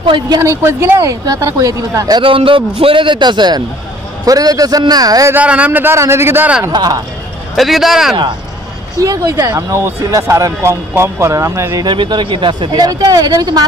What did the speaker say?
কইস গিয়ে নাই কইস গেলে তো তারা কইয়া দিব তা। এতক্ষণ তো ফিরে যাইতাছেন, ফিরে যাইতাছেন না। এই দাঁড়ান, আপনি দাঁড়ান, এদিকে দাঁড়ান, এদিকে দাঁড়ান। কি এর কইছে? আপনি ওসিলা সারেন, কম কম করেন। আপনার এটার ভিতরে কি আছে? এটা ভিতরে।